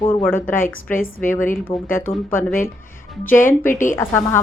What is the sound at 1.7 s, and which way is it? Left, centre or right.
Speech, left.